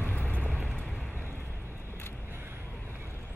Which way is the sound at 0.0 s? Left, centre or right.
Left.